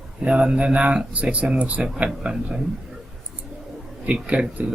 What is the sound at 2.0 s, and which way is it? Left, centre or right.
Speech, centre.